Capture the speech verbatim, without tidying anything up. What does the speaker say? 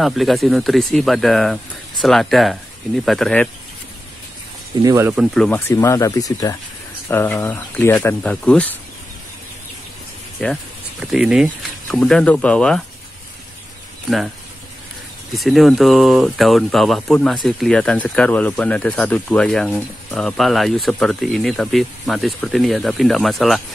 Aplikasi nutrisi pada selada, ini butterhead. Ini walaupun belum maksimal tapi sudah uh, kelihatan bagus. Ya, seperti ini. Kemudian untuk bawah, nah di sini untuk daun bawah pun masih kelihatan segar walaupun ada satu dua yang apa layu seperti ini, tapi mati seperti ini ya, tapi tidak masalah.